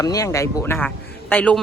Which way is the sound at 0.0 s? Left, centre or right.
Centre.